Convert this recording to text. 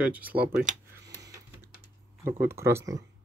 С лапой. Такой вот красный.